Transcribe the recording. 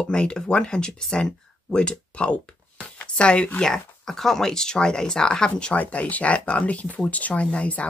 Made of 100% wood pulp. So yeah, I can't wait to try those out. I haven't tried those yet, but I'm looking forward to trying those out.